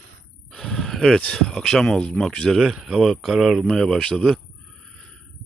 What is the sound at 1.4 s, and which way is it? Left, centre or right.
Speech, centre.